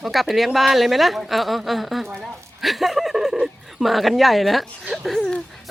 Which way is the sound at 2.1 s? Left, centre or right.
Centre.